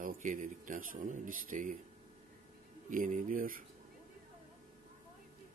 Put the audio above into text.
OK dedikten sonra listeyi yeniliyor.